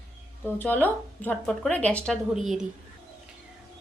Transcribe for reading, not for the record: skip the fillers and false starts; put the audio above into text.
তো চলো ঝটপট করে গ্যাসটা ধরিয়ে দিই।